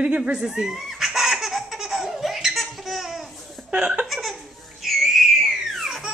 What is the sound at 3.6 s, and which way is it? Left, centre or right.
Laughter, right.